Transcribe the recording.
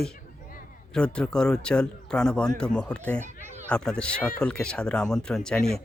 রৌদ্রকর উজ্জ্বল প্রাণবন্ত মুহূর্তে আপনাদের সকলকে সাদর আমন্ত্রণ জানিয়ে।